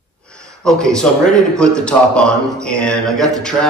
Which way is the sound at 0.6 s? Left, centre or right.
Centre.